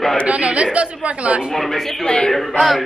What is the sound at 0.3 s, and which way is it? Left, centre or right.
A woman's voice, right.